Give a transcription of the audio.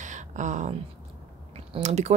Because